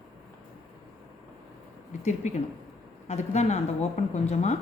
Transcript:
இப்படி திருப்பிக்கணும். அதுக்கு தான் நான் அந்த ஓப்பன் கொஞ்சமாக.